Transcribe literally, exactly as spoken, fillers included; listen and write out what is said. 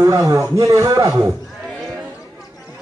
Hũragwo niĩ nĩ hũragwo.